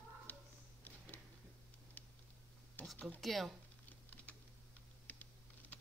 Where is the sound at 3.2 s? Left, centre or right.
Centre.